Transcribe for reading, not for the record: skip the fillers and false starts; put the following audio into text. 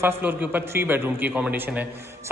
First floor के ऊपर 3 bedroom की अकोमोडेशन है।